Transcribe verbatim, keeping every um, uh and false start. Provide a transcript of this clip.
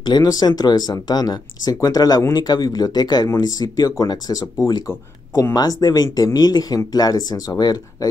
En pleno centro de Santa Ana se encuentra la única biblioteca del municipio con acceso público, con más de veinte mil ejemplares en su haber. La